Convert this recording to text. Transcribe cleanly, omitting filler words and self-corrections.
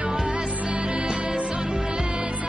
Essere sorpresa.